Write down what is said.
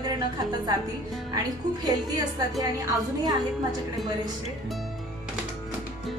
न खाता जातील आणि खूप हेल्दी असतात हे. आणि अजूनही आहेत माझ्याकडे बरेचसे.